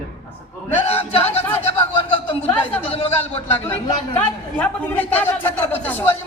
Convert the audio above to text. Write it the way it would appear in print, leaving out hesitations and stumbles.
असं करू नाही, नाही, आमच्या अंगात सध्या भगवान गौतम बुद्ध आहे, त्याच्यामुळे गालबोट लागणार. तुम्ही काय ह्या पद्धतीने काय तुम्ही त्याच्यात छत्रपती शिवाजी.